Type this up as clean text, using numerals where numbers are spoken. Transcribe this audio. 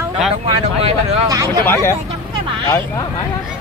Đâu ngoài được không? Chạy Cái bãi vậy? Trong cái bãi. Đó, bãi đó.